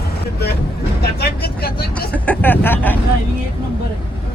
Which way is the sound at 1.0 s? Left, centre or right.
Left.